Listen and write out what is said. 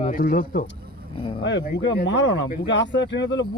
নতুন লোক তো। আরে বুকে মারো না, বুকে আস্তে আস্তে টেনে তোলো।